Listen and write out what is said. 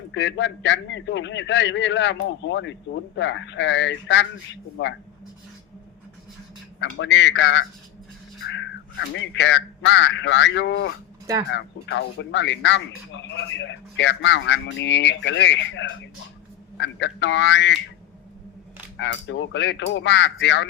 เกิดวันจันทร์มีโชคมีชัย เวลาโมโหนี่สูนก็สั่น เพิ่นว่า มื้อนี้ก็มีแขกมาหลายอยู่ จ้ะ ผู้เฒ่าเพิ่นมาเล่นนำ แขกมาหั้นมื้อนี้ก็เลย อันจักหน่อย โจก็เลยโทรมาเดี๋ยวน